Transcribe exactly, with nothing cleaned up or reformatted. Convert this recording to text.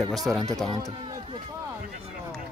Questo è veramente tanto.